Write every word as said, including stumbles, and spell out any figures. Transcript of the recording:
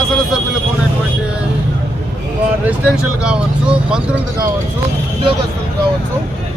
శాసనసభ్యులకు ఉన్నటువంటి రెసిడెన్షియల్ కావచ్చు, మంత్రులది కావచ్చు, ఉద్యోగస్తులు కావచ్చు.